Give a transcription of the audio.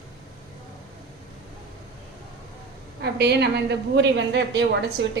அப்படியே நம்ம இந்த பூரி வந்து அப்படியே உடச்சி விட்டு.